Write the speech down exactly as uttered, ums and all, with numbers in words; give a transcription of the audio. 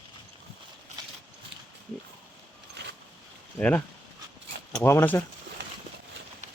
Ayan na. Nakuha mo na, sir.